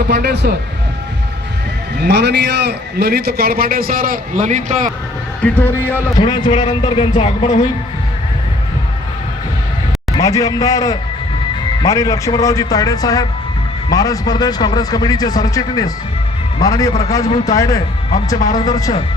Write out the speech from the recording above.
Pande sir, माननीय ललित Kalpande sir, ललित tutorial, थोड्याच वेळानंतर त्यांचं आगमन होईल. माजी आमदार माननीय लक्ष्मणरावजी तायडे साहेब, महाराष्ट्र प्रदेश काँग्रेस कमिटीचे सरचिटणीस माननीय प्रकाशभाऊ तायडे, आमचे मार्गदर्शक.